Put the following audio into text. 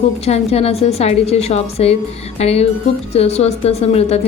खूप छान छान असं साडीचे शॉप्स आहेत आणि खूप स्वस्त असं मिळतात.